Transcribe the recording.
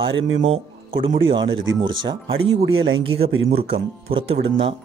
പാരമ്യമോ കൊടുമുടിയോ ആണ് രതിമൂർച്ച. അടിഞ്ഞുകൂടിയ ലൈംഗിക പിരിമുറുക്കം പുറത്തുവിടുന്ന